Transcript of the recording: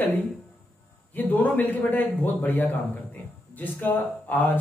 ये दोनों मिलके बेटा एक बहुत बढ़िया काम करते हैं, जिसका आज।